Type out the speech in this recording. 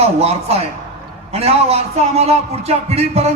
वारसा आहे आणि हा वारसा आम्हाला पुढच्या पिढीपर्यंत.